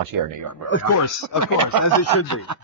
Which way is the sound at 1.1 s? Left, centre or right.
Right.